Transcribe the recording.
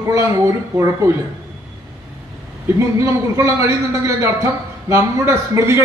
ഉൾക്കൊള്ളാൻ ഒരു കുഴപ്പമില്ല. ഇന്ന് നമുക്ക് ഉൾക്കൊള്ളാൻ കഴിയുന്നുണ്ടെങ്കിൽ അതിന്റെ അർത്ഥം നമ്മുടെ സ്മൃതികൾ.